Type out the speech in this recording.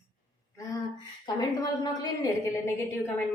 Comment ಮಲ್ಪುನಕ್ಲು ಎನ್ನೆರ್, ಕೆಲವು negative comment.